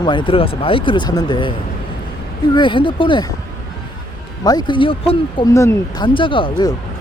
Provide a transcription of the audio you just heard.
많이 들어가서 마이크를 샀는데 왜 핸드폰에 마이크 이어폰 꼽는 단자가 왜